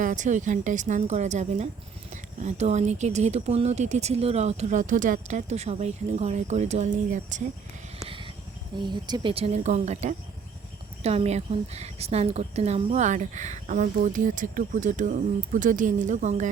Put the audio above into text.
আছে, ওইখানটায় স্নান করা যাবে না। তো অনেকে যেহেতু পুণ্যতিথি ছিল রথযাত্রা, তো সবাই এখানে ঘোড়ায় করে জল নিয়ে যাচ্ছে। এই হচ্ছে পেছনের গঙ্গাটা। তো আমি এখন স্নান করতে নামবো। আর আমার বৌদি হচ্ছে একটু পুজো দিয়ে নিল গঙ্গা।